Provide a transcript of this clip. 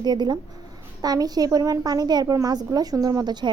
দিয়ে দিলাম। তা আমি সেই পরিমাণ পানি দেওয়ার পর মাছগুলো সুন্দর মতো ছেড়ে।